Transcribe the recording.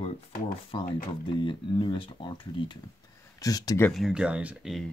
About 4 or 5 of the newest R2-D2, just to give you guys a